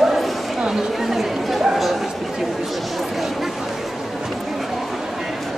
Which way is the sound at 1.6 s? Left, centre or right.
Centre.